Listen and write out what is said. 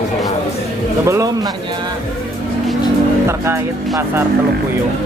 Sebelum nanya terkait pasar Teluk Puyung,